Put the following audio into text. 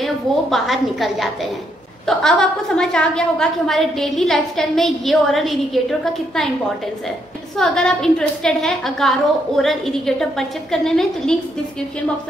वो बाहर निकल जाते हैं। तो अब आपको समझ आ गया होगा कि हमारे डेली लाइफस्टाइल में ये ओरल इरिगेटर का कितना इंपॉर्टेंस है। सो अगर आप इंटरेस्टेड है अगारो ओरल इरिगेटर परचेज करने में तो links description box.